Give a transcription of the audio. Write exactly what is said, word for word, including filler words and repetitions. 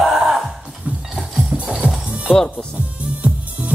Корпусом.